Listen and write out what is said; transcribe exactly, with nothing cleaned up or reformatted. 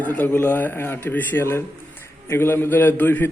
জুতাগুলো আর্টিফিশিয়ালের, এগুলোর মধ্যে দুই ফিট।